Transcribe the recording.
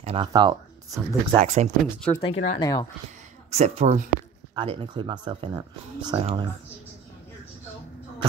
And I thought some of the exact same things that you're thinking right now, except for I didn't include myself in it. So I don't know.